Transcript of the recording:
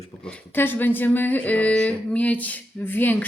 Po prostu Też będziemy mieć większy.